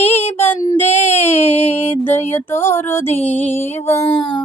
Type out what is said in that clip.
ಬಂದೆ ದಯ ತೋರು ದೇವ.